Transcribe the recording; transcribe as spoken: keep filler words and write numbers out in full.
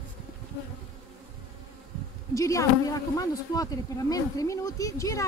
Giriamo, mi raccomando, scuotere per almeno tre minuti, girare.